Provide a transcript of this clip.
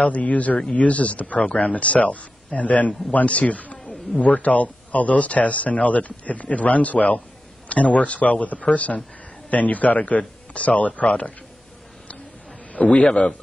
How the user uses the program itself. And then once you've worked all those tests and know that it runs well and it works well with the person, then you've got a good, solid product. We have a